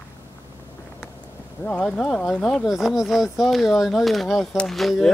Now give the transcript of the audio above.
Yeah, I know. As soon as I saw you, I know you have some big.